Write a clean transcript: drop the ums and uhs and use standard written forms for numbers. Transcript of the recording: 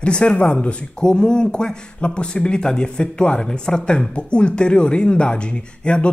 riservandosi comunque la possibilità di effettuare nel frattempo ulteriori indagini e adottare